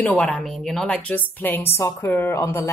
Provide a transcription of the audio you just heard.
You know what I mean, like just playing soccer on the